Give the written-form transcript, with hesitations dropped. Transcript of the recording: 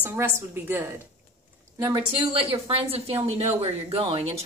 Some rest would be good. Number two, let your friends and family know where you're going and